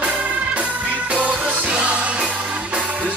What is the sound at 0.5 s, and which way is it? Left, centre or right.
Music, right.